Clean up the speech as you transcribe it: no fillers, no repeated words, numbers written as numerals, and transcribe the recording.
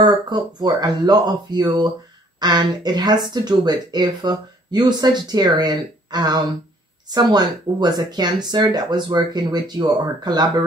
Work for a lot of you, and it has to do with if you Sagittarian, someone who was a Cancer that was working with you or collaborating.